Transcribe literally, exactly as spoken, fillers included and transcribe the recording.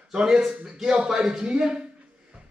So, und jetzt geh auf beide Knie.